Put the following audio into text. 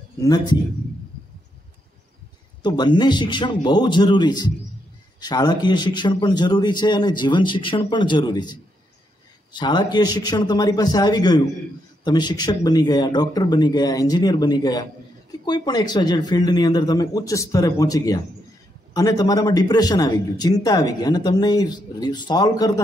નથી. તો બંને શિક્ષણ બહુ જરૂરી છે. શાળાકીય શિક્ષણ પણ જરૂરી છે અને જીવન શિક્ષણ પણ જરૂરી છે. શાળાકીય શિક્ષણ તમારી પાસે આવી ગયું, તમે શિક્ષક બની ગયા, ડૉક્ટર બની ગયા, એન્જિનિયર બની ગયા કે કોઈ પણ XYZ ફિલ્ડની અંદર તમે ઉચ્ચ સ્તરે પહોંચી ગયા અને તમારામાં ડિપ્રેશન આવી ગયું, ચિંતા આવી ગઈ અને તમને એ સોલ્વ કરતા